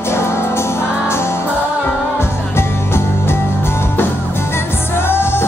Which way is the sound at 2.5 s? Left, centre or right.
Left.